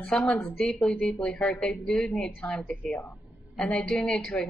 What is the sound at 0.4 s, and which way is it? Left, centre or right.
A woman's voice, left.